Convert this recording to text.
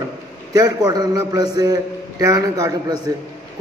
Third குவாட்ரண்ட்னா plus, டேனும் காட்டும் plus.